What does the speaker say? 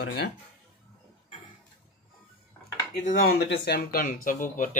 பாருங்க, இதுதான் வந்துட்டு சாம்கான் சப்பு.